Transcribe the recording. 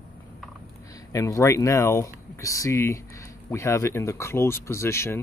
And right now, you can see we have it in the closed position.